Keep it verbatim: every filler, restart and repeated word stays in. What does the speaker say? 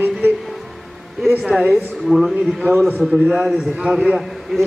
Esta es, como lo han indicado las autoridades de Jarria, es